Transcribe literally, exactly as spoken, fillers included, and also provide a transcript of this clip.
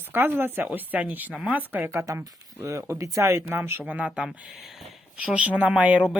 Сказилася ось ця нічна маска, яка там е, обіцяють нам, що вона там, що ж вона має робити.